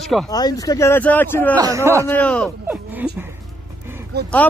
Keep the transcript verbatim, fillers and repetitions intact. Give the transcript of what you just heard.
Ay, induşka gelecek ve ne var ne yok.